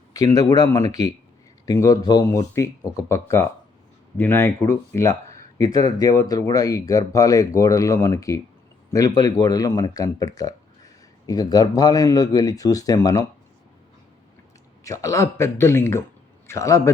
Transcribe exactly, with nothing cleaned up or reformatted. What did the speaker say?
కింద కూడా మనకి లింగోద్భవమూర్తి, ఒక పక్క వినాయకుడు, ఇలా ఇతర దేవతలు కూడా ఈ గర్భాలయ గోడల్లో మనకి, వెలుపలి గోడల్లో మనకి కనపెడతారు. ఇక గర్భాలయంలోకి వెళ్ళి చూస్తే మనం చాలా పెద్ద లింగం, చాలా పెద్ద.